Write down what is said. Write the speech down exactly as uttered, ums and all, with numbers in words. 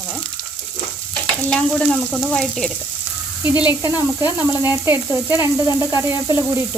എല്ലാം കൂടെ നമുക്കൊന്ന് വഴറ്റിയെടുക്കാം. ഇതിലേക്ക് നമുക്ക് നമ്മൾ നേരത്തെ എടുത്ത് വെച്ച രണ്ട് തണ്ട് കറിവേപ്പില കൂടി ഇട്ട്.